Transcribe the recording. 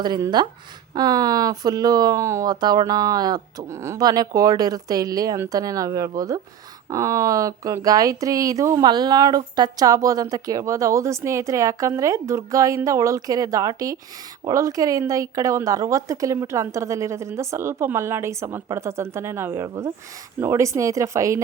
ಅದರಿಂದ ಫುಲ್ಲು ವಾತಾವರಣ ತುಂಬಾ ಕೋಲ್ಡ್ ಇರುತ್ತೆ ಇಲ್ಲಿ ಅಂತಲೇ ನಾವು ಹೇಳ್ಬೋದು. ಗಾಯತ್ರಿ, ಇದು ಮಲೆನಾಡು ಟಚ್ ಆಗ್ಬೋದು ಅಂತ ಕೇಳ್ಬೋದು. ಹೌದು ಸ್ನೇಹಿತರೆ, ಯಾಕಂದರೆ ದುರ್ಗಾಯಿಂದ ಹೊಳಲ್ಕೆರೆ ದಾಟಿ ಹೊಳಲ್ಕೆರೆಯಿಂದ ಈ ಕಡೆ ಒಂದು 60 ಕಿಲೋಮೀಟ್ರ್ ಅಂತರದಲ್ಲಿರೋದ್ರಿಂದ ಸ್ವಲ್ಪ ಮಲೆನಾಡಿಗೆ ಸಂಬಂಧಪಡ್ತದಂತಲೇ ನಾವು ಹೇಳ್ಬೋದು. ನೋಡಿ ಸ್ನೇಹಿತರೆ, ಫೈನಲ್.